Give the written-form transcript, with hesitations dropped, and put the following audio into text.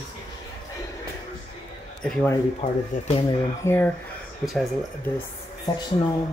If you want to be part of the family room here, which has this sectional.